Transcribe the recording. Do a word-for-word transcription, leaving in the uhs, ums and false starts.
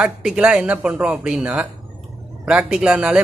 ப்ராக்டிக்கலாக என்ன பண்ணுறோம் அப்படின்னா, ப்ராக்டிக்கலானாலே.